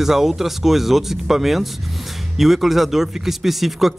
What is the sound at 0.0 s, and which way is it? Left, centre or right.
Speech, centre.